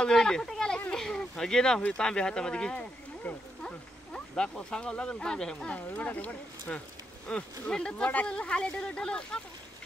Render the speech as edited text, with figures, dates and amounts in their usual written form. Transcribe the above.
कुठे गेलाय? हा, घे ना होय, तांबे हातामध्ये घे. दाखव, सांगावं लागेल तांबे आहे म्हणून. झेंडूचं फुल हाले डुलू डुलू.